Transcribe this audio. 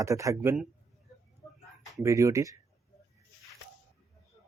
সাথে থাকবেন ভিডিওটির।